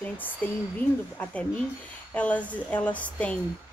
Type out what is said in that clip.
Clientes têm vindo até mim, elas têm.